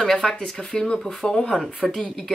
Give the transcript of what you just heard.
Som jeg faktisk har filmet på forhånd, fordi igen.